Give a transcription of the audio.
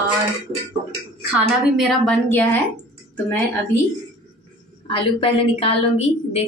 और खाना भी मेरा बन गया है, तो मैं अभी आलू पहले निकाल लूँगी। देख।